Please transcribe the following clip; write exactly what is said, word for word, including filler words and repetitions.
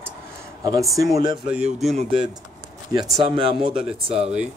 אבל שימו לב ליהודי נודד, יצא מהמודה לצערי.